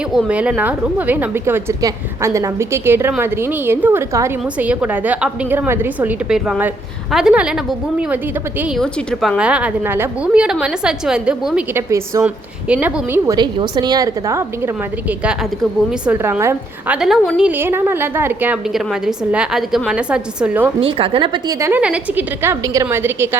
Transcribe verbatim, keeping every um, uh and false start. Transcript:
உன் மேலே நான் ரொம்பவே நம்பிக்கை வச்சிருக்கேன், அந்த நம்பிக்கை கேடுற மாதிரி நீ எந்த ஒரு காரியமும் செய்யக்கூடாது அப்படிங்கிற மாதிரி சொல்லிட்டு போயிடுவாங்க. அதனால நம்ம பூமி வந்து இதை பற்றியே யோசிச்சுட்டு இருப்பாங்க. அதனால பூமியோட மனசாட்சி வந்து பூமி கிட்ட பேசும். என்ன பூமி ஒரே யோசனையா இருக்குதா அப்படிங்கிற மாதிரி கேட்க அதுக்கு பூமி சொல்றாங்க, அதெல்லாம் ஒன்றும் இல்லையே, நான் நல்லா தான் இருக்கேன் அப்படிங்கிற மாதிரி சொல்ல அதுக்கு மனசாட்சி சொல்லும், நீ ககனை பத்தியே தானே நினைச்சுக்கிட்டு இருக்க அப்படிங்கிற மாதிரி கேட்க.